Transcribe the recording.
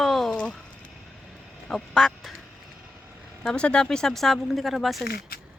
Oh. Upat. Tapos adda pay sabsabong ti karabasan eh.